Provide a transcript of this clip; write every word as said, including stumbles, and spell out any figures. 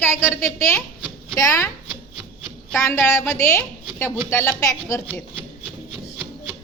काय करते ते त्या तांदळामध्ये त्या भूताला पॅक करते.